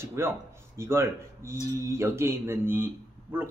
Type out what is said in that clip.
이고요. 이걸 이 여기에 있는 이 볼록.